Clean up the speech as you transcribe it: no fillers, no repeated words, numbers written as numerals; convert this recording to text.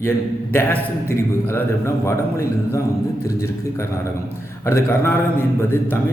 என் டேஸின் திரிவு, அதாவது எப்படின்னா வடமொழியிலிருந்து தான் வந்து தெரிஞ்சிருக்கு கர்நாடகம். அடுத்து கர்நாடகம் என்பது தமிழ்.